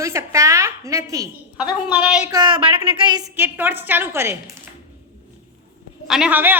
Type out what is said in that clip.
જોઈ શકતા નથી. હવે હું મારા એક બાળકને કહીશ કે ટોર્ચ ચાલુ કરે અને હવે.